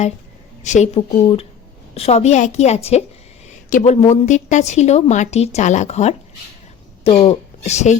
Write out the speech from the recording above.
সেই পুকুর সবই একই আছে, কেবল মন্দিরটা ছিল মাটির চালাঘর। তো সেই